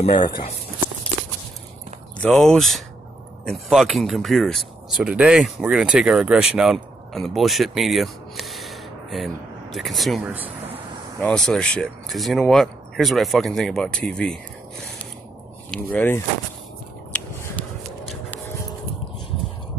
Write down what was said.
America. Those and fucking computers. So today, we're going to take our aggression out on the bullshit media and the consumers and all this other shit. Because you know what? Here's what I fucking think about TV. You ready?